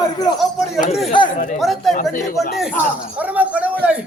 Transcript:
அப்படி என்று வரத்தை பெற்றுக் கொண்டு பரம கடவுளை.